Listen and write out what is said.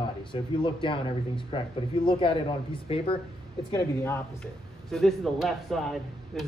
So if you look down, everything's correct. But if you look at it on a piece of paper, it's going to be the opposite. So this is the left side, this